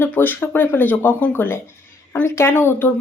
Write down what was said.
পরিষ্কার করে ফেলেছো, কখন করলে? আমি কেন তোর?